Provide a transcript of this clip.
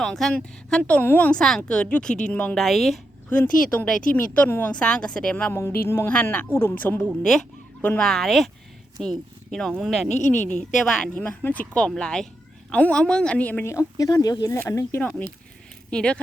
น้อง คันต้นงวงช้างเกิดอยู่ขี้ดินหม่องใด พื้นที่ตรงใดที่มีต้นงวงช้างก็แสดงว่าหม่องดินหม่องหั้นน่ะ อุดมสมบูรณ์เด้ เพิ่นว่าเด้ นี่พี่น้องมึงเนี่ย นี่ อีนี่นี่ แต่ว่าอันนี้มันสิก้อมหลาย เอาเบิ่งอันนี้ มันนี่ เอ้า ยายทอนเดี๋ยวเห็นแล้วอันนึงพี่น้อง นี่ นี่เด้อค่ะ